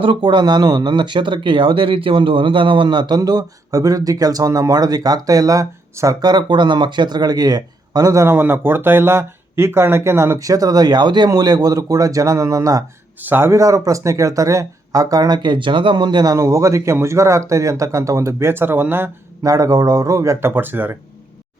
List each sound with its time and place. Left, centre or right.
0.0 s speech: right
6.2 s speech: right
13.2 s speech: right
13.5 s speech: right
16.3 s speech: right
19.4 s speech: right
20.5 s speech: right